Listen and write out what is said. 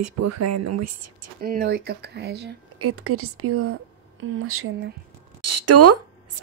Есть плохая новость. Ну и какая же? Эдгар разбила машину. Что?